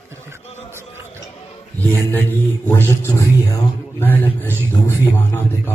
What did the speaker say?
لأنني وجدت فيها ما لم أجده في مناطق.